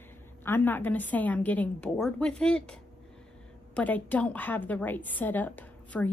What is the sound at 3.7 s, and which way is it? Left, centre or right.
A woman's voice, centre.